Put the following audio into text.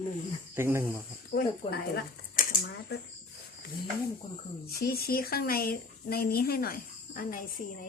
เลข 1 บ่ครับ อุ้ย ตายละ มาตึ๊ด ชี้ข้างใน ในนี้ให้หน่อย อันไหนสี่ไหน